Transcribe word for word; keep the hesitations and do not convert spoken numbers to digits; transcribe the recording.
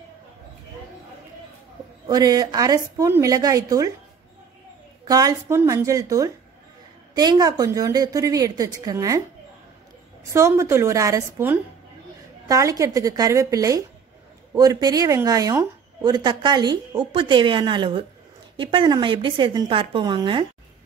ஒரு அரை ஸ்பூன் மிளகாய் தூள், கால் ஸ்பூன் மஞ்சள் தூள், தேங்காய் கொஞ்சோண்டு துருவி எடுத்து வச்சுக்கோங்க. சோம்புத்தூள் ஒரு அரை ஸ்பூன், தாளிக்கிறதுக்கு கருவேப்பிலை, ஒரு பெரிய வெங்காயம், ஒரு தக்காளி, உப்பு தேவையான அளவு. இப்போ அதை நம்ம எப்படி செய்யுதுன்னு பார்ப்போம் வாங்க.